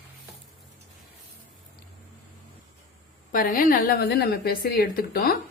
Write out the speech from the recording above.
பாருங்க, நல்லா வந்து நம்ம பெசரி எடுத்துக்கிட்டோம்.